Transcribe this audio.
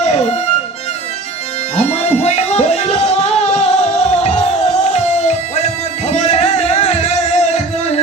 আমার হইল হইল। ওই আমার আমার।